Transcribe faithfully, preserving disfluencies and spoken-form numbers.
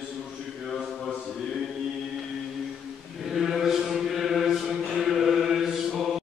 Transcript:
Сущих и о спасении. Kyrie eleison, Kyrie eleison, Kyrie eleison.